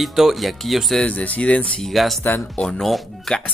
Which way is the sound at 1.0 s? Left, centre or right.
Left.